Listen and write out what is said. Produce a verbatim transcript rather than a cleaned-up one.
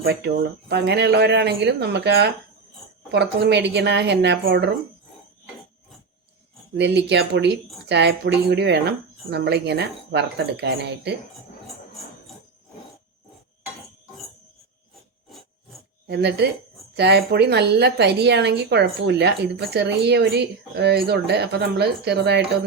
പറ്റുള്ളൂ. അപ്പം അങ്ങനെയുള്ളവരാണെങ്കിലും നമുക്ക് ആ പുറത്തുനിന്ന് മേടിക്കണ ആ ഹെന്ന പൗഡറും നെല്ലിക്കാപ്പൊടി ചായപ്പൊടിയും കൂടി വേണം നമ്മളിങ്ങനെ വറുത്തെടുക്കാനായിട്ട്. എന്നിട്ട് ചായപ്പൊടി നല്ല തരിയാണെങ്കിൽ കുഴപ്പമില്ല. ഇതിപ്പോൾ ചെറിയ ഒരു ഇതുണ്ട്. അപ്പോൾ നമ്മൾ ചെറുതായിട്ടൊന്ന്.